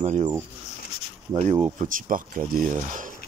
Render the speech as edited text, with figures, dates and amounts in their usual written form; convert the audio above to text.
On allait au petit parc là, des.